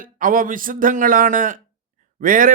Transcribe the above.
അവ വിശുദ്ധങ്ങളാണ്. വേറെ.